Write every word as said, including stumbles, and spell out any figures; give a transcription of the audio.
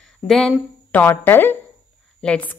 Then total, let's